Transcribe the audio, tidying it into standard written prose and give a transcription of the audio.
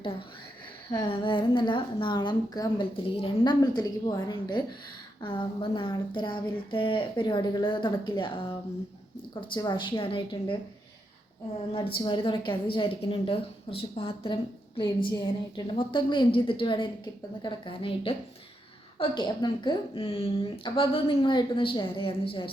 കേട്ടോ. വേറെ ഒന്നുമല്ല, നാളെ നമുക്ക് അമ്പലത്തിലേക്ക്, രണ്ടമ്പലത്തിലേക്ക് പോകാനുണ്ട്. അപ്പോൾ നാളത്തെ രാവിലത്തെ പരിപാടികൾ നടക്കില്ല. കുറച്ച് വാഷ് ചെയ്യാനായിട്ടുണ്ട്, അടിച്ചു വാരി തുടയ്ക്കാമെന്ന് വിചാരിക്കുന്നുണ്ട്. കുറച്ച് പാത്രം ക്ലീൻ ചെയ്യാനായിട്ടുണ്ട്. മൊത്തം ക്ലീൻ ചെയ്തിട്ട് വേണം എനിക്കിപ്പം ഒന്ന് കിടക്കാനായിട്ട്. ഓക്കെ, അപ്പം നമുക്ക് അപ്പോൾ അത് നിങ്ങളായിട്ടൊന്ന് ഷെയർ ചെയ്യാമെന്ന് വിചാരിച്ചു.